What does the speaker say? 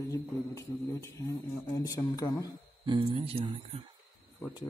Inaonekana. Inaonekana. 40.